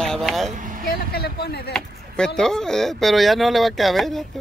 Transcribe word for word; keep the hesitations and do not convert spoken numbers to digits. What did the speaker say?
¿Qué es lo que le pone de? Pues todo, eh, pero ya no le va a caber. Ya.